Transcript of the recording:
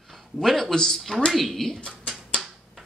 When it was 3,